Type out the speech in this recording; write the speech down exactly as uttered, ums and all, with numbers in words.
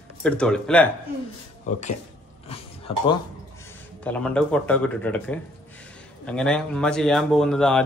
എടുത്തോളൂ അല്ലേ? ഓക്കെ. അപ്പോൾ തലമണ്ട പൊട്ടൊക്കെ ഇട്ടിട്ട് ഇടക്ക്. അങ്ങനെ ഉമ്മ ചെയ്യാൻ പോകുന്നത്.